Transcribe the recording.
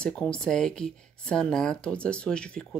Você consegue sanar todas as suas dificuldades.